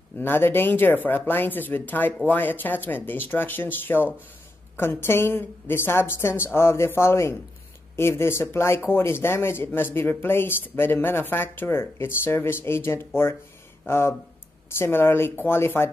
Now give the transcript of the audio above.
Another danger for appliances with type Y attachment. The instructions shall contain the substance of the following. If the supply cord is damaged, it must be replaced by the manufacturer, its service agent, or similarly qualified.